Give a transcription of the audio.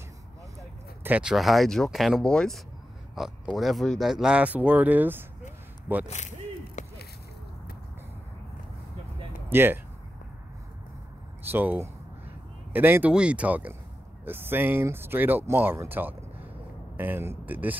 Tetrahydrocannabinoids, whatever that last word is. But yeah. So it ain't the weed talking. It's sane, straight up Marvin talking. And this